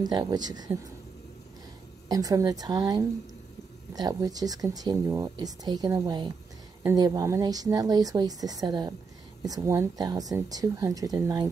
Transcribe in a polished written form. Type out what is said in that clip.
That which And from the time that which is continual is taken away, and the abomination that lays waste is set up, is 1,290.